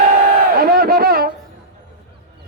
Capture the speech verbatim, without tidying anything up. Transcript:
আমার বাবা।